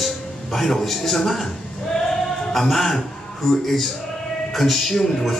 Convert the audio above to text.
Behind all this is a man. A man who is consumed with